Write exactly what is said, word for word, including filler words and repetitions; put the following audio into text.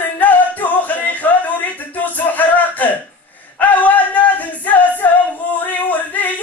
ناتو خري خذوري تدوس وحرق. أوانا تمساسم غوري وردي.